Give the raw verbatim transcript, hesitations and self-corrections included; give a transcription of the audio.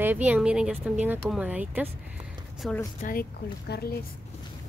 Ve bien, miren, ya están bien acomodaditas. Solo está de colocarles.